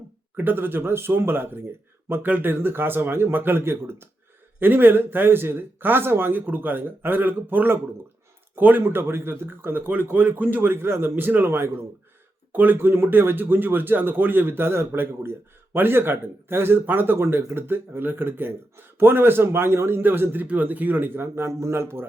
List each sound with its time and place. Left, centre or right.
0.3 s speech: right